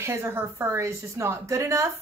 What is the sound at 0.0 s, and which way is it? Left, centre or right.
Speech, right.